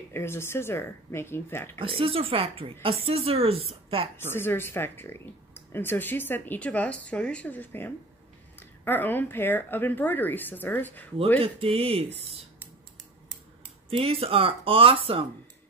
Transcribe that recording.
There's a scissor making factory. A scissor factory. A scissors factory. Scissors factory. And so she sent each of us, show your scissors, Pam, our own pair of embroidery scissors. Look at these. These are awesome.